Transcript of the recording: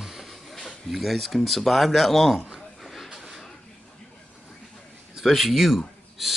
You guys can survive that long. Especially you.